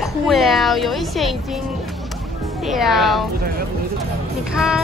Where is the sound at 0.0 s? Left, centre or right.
Centre.